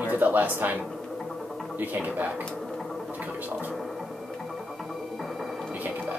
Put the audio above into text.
You did that last time. You can't get back. You have to kill yourself. You can't get back.